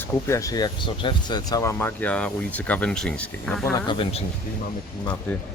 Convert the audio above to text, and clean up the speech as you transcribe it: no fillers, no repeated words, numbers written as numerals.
Skupia się jak w soczewce cała magia ulicy Kawęczyńskiej. No bo na Kawęczyńskiej mamy klimaty